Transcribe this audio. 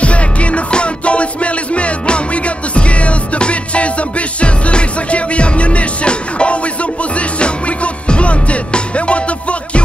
Back in the front, all it smell is mad blunt. We got the skills, the bitches, ambitions, lyrics are heavy ammunition. Always on position, we got blunted. And what the fuck you